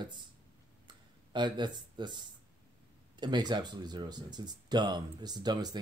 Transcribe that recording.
It makes absolutely zero sense. It's dumb. It's the dumbest thing.